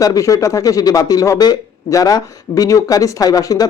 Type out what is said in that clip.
বিষয়টা থাকে সেটি বাতিল হবে। যারা বিনিয়োগকারী স্থায়ী বাসিন্দা।